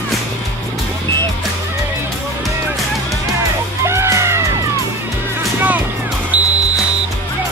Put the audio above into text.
Let's go!